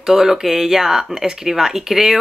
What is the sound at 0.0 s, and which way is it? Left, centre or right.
Speech, centre.